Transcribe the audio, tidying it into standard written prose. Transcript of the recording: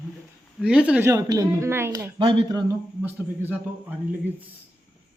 यायचं का जेव्हा पिल्यांनो? नाही नाही. बाय मित्रांनो, मस्तपैकी जातो आणि लगेच.